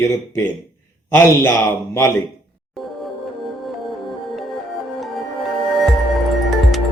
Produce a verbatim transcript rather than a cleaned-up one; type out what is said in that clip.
இருப்பேன். அல்லாஹ் மாலிக்.